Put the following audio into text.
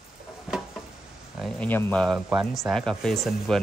Đấy, anh em mở quán xá cà phê sân vườn.